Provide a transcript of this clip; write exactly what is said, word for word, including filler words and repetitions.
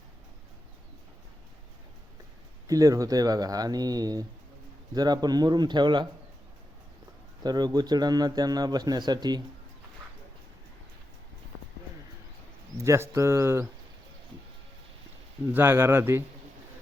Clear होतं आहे बघा. आणि जर आपण मुरूम ठेवला तर गोचिडांना त्यांना बसण्यासाठी जास्त जागा राहते.